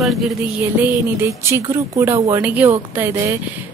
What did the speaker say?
ಗಿಡದ ಎಲೆ ಏನಿದೆ ಚಿಗುರು ಕೂಡ ಒಣಗಿ ಹೋಗ್ತಾ ಇದೆ.